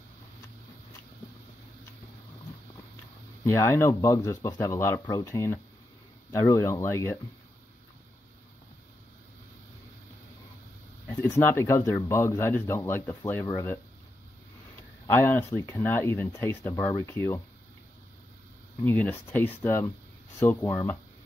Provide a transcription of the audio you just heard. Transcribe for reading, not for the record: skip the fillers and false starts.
Yeah, I know bugs are supposed to have a lot of protein. I really don't like it. It's not because they're bugs, I just don't like the flavor of it. I honestly cannot even taste the barbecue. You can just taste the silkworm.